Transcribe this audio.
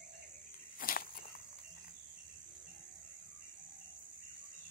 (no speech)